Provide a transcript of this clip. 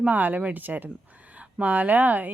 മാല മേടിച്ചായിരുന്നു. മാല.